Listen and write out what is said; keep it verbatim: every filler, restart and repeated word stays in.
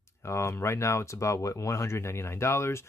Um, right now it's about what one hundred ninety-nine dollars.